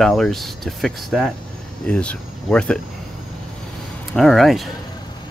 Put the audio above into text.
To fix that is worth it. All right.